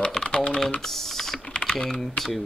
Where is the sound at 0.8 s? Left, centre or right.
Centre.